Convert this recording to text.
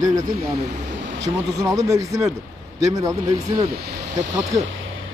Devletin yani çimentosunu aldım, vergisini verdim. Demir aldım, vergisini verdim. Hep katkı.